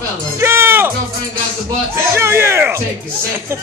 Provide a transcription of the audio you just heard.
Yeah! Girlfriend got the butt. Yeah, yeah! Take it, take it.